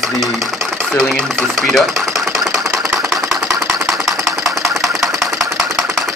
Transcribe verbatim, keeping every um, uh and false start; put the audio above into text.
The Stirling engines to speed up.